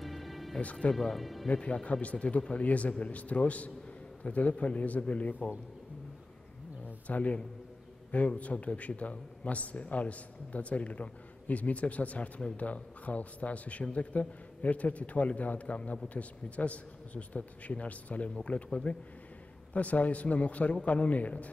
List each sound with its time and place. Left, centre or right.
0.0 s music: centre
0.9 s speech: centre
1.5 s speech: left
7.1 s speech: left